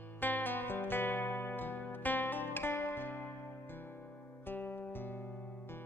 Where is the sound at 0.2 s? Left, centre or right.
Left.